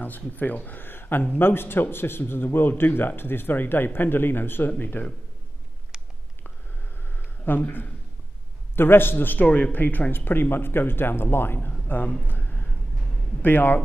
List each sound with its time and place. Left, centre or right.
0.0 s a man's voice: left
5.9 s a sound: centre
7.4 s a man's voice: left
11.9 s a man's voice: left